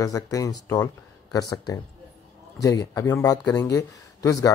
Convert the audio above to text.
कर सकते हैं, इंस्टॉल कर सकते हैं। चलिए अभी हम बात करेंगे तो इस गाड़ी।